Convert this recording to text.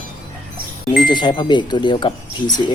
นี้จะใช้ผ้าเบรกตัวเดียวกับ TCX.